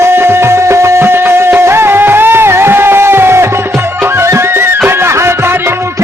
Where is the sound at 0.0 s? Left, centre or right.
Right.